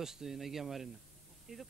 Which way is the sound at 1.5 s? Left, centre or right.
Centre.